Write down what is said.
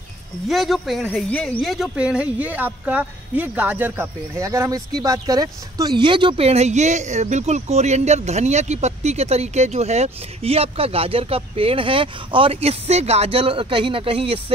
ये जो पेड़ है, ये जो पेड़ है, ये आपका ये गाजर का पेड़ है। अगर हम इसकी बात करें तो ये जो पेड़ है ये बिल्कुल कोरिएंडर धनिया की पत्ती के तरीके जो है ये आपका गाजर का पेड़ है और इससे गाजर कहीं ना कहीं इससे।